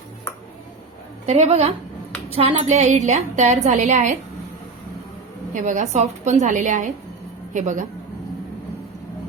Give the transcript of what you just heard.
तर हे बघा, छान आपल्या इडल्या तयार झालेल्या आहेत. हे बघा, सॉफ्ट पण झालेले आहेत. हे बघा.